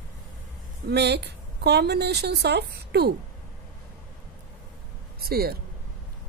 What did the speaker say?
Make combinations of 2. See here.